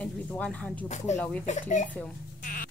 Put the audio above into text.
And with one hand you pull away the cling film.